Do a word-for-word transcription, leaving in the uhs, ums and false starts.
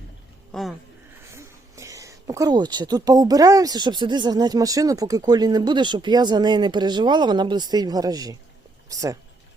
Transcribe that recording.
А. Ну, коротше, тут поубираємося, щоб сюди загнати машину, поки Колі не буде, щоб я за неї не переживала, вона буде стоїть в гаражі. Все.